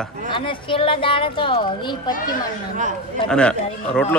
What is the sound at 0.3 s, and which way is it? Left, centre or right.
Speech, centre.